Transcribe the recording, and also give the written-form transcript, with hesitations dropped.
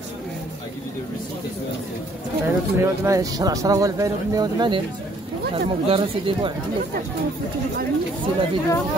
2088 الشهر 10 و 2088 المقدار سيدي بوعبدلي. C'est la vidéo.